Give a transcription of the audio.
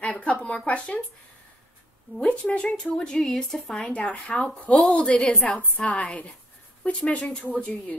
I have a couple more questions. Which measuring tool would you use to find out how cold it is outside? Which measuring tool would you use?